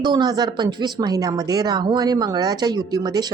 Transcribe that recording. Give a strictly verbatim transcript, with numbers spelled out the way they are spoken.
दोन हजार पंचवीस महिन्यामध्ये राहू आणि मंगळाच्या युतीमध्ये.